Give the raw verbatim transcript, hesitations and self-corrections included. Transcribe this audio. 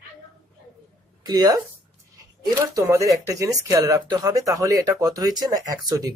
Clear? এবার তোমাদের একটা জিনিস খেয়াল রাখতে হবে, তাহলে এটা কত হয়েছে না একশো ডিগ্রি।